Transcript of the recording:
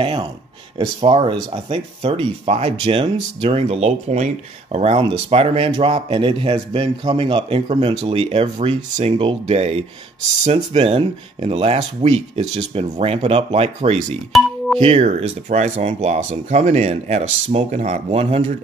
Down as far as I think 35 gems during the low point around the Spider-Man drop, and it has been coming up incrementally every single day since then. In the last week, it's just been ramping up like crazy. Here is the price on Blossom coming in at a smoking hot 100.